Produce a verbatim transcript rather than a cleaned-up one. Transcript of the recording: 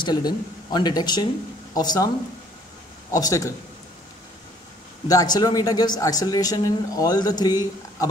Skeleton on detection of some obstacle. The accelerometer gives acceleration in all the three.